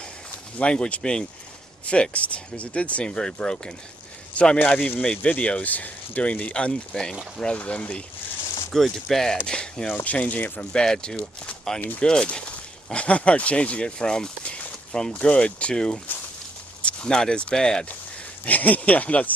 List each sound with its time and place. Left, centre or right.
0.6 s speech: left
4.6 s speech: left
6.5 s speech: centre
7.5 s speech: left
8.7 s speech: centre
10.0 s speech: left
10.6 s speech: centre
18.4 s speech: left